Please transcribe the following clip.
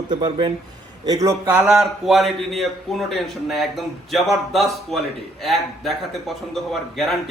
করতে পারবেন। এগুলো কালার কোয়ালিটি নিয়ে কোনো টেনশন নাই, একদম জবরদস্ত কোয়ালিটি, এক দেখাতে পছন্দ হওয়ার গ্যারান্টি।